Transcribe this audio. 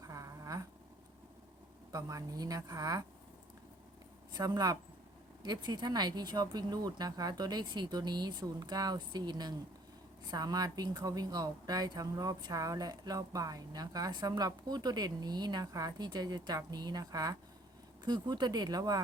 ขา ประมาณนี้นะคะ สำหรับ FC ท่านไหนที่ชอบวิ่งรูดนะคะ ตัวเลข 4 ตัวนี้ 0941 สามารถวิ่งเข้าวิ่งออกได้ทั้งรอบเช้าและรอบบ่ายนะคะสำหรับคู่ตัวเด่นนี้นะคะที่จะจับนี้นะคะ คือคู่ตัวเด่นระหว่าง